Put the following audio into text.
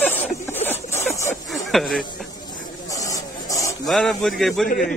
अरे बस बुझ गई, बुझ गई।